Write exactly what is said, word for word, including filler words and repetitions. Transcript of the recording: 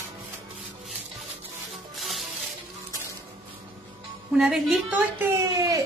Una vez listo este,